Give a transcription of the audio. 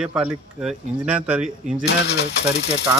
Engineer તરીકે કામ.